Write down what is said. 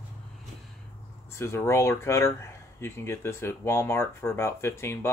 This is a roller cutter. You can get this at Walmart for about 15 bucks.